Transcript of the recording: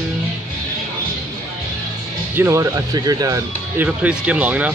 You know what? I figured that if I play this game long enough,